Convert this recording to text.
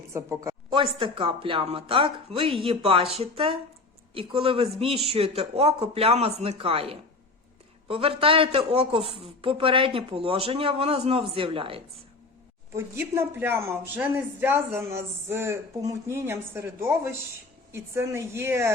Ось така пляма, так? Ви її бачите, і коли ви зміщуєте око, пляма зникає. Повертаєте око в попереднє положення, вона знов з'являється. Подібна пляма вже не зв'язана з помутнінням середовищ, і це не є.